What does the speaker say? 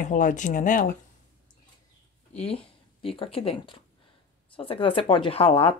Enroladinha nela e pico aqui dentro. Se você quiser, você pode ralar.